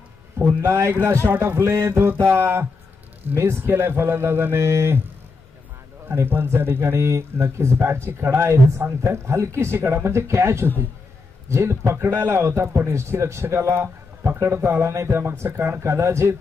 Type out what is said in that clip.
पुन्हा एकदा short of length होता, मिस केलाय फलंदाजाने आणि पण त्या ठिकाणी नक्कीच बॅटची कडा आहे हे सांगतायत. हलकीशी कडा म्हणजे कॅच होती, झेल पकडायला होता पण यष्टीरक्षकाला पकडता आला नाही. त्यामागचं कारण कदाचित.